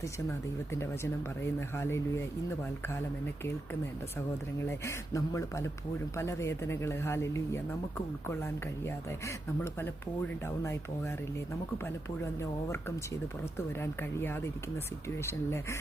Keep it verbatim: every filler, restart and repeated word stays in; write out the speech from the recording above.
പ്രാർത്ഥിച്ചെന്നാ ദൈവത്തിന്റെ വചനം പറയുന്ന. ഹാലലുയ. ഇന്ന് പകൽക്കാലം എന്നെ കേൾക്കുന്ന എന്റെ സഹോദരങ്ങളെ, നമ്മൾ പലപ്പോഴും പല വേദനകൾ, ഹാലലുയ, നമുക്ക് ഉൾക്കൊള്ളാൻ കഴിയാതെ നമ്മൾ പലപ്പോഴും ഡൗണായി പോകാറില്ലേ? നമുക്ക് പലപ്പോഴും അതിനെ ഓവർകം ചെയ്ത് പുറത്തു വരാൻ കഴിയാതിരിക്കുന്ന സിറ്റുവേഷനിൽ.